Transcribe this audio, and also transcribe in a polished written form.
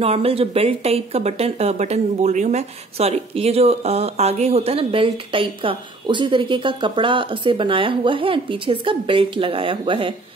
Normal जो belt type का button बोल रही हूँ मैं, सॉरी, ये जो आगे होता है ना बेल्ट टाइप का, उसी तरीके का कपड़ा से बनाया हुआ है एंड पीछे इसका बेल्ट लगाया हुआ है।